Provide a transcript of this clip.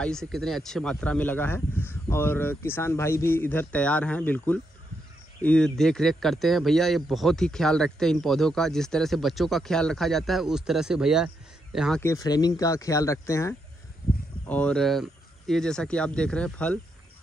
से कितने अच्छे मात्रा में लगा है और किसान भाई भी इधर तैयार हैं, बिल्कुल ये देख रेख करते हैं। भैया ये बहुत ही ख्याल रखते हैं इन पौधों का, जिस तरह से बच्चों का ख्याल रखा जाता है उस तरह से भैया यहाँ के फ्रेमिंग का ख्याल रखते हैं। और ये जैसा कि आप देख रहे हैं फल।